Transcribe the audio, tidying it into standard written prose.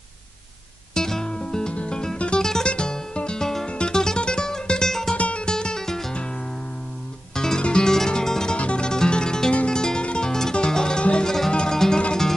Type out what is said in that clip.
(no speech)